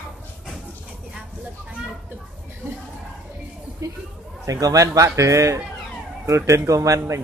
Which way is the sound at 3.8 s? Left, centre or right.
Right.